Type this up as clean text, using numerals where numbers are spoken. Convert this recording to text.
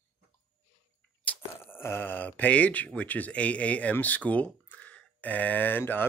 page, which is AAM School. And I'm